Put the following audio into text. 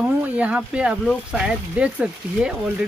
हूँ। यहाँ पे आप लोग शायद देख सकती है ऑलरेडी।